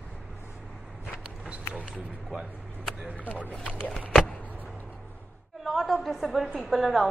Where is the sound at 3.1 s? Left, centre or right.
Left.